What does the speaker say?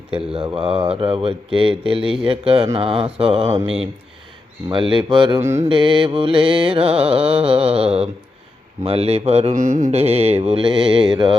తెల్లవార వచ్చే తెలియక నా స్వామి మళ్ళీ పరుండేవులేరా, మళ్ళీ పరుండేవులేరా.